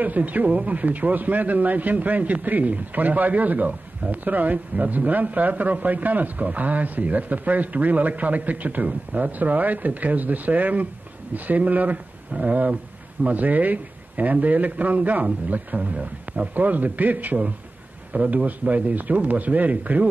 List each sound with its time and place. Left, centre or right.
0.0 s a man's voice: right